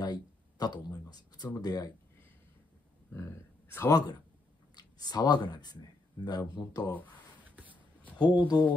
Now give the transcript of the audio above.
会いだと思います。普通の出会い。うん、騒ぐな。騒ぐなですね。だから本当、報道。